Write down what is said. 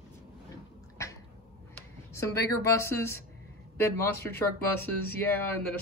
Some bigger buses, then monster truck buses, yeah, and then a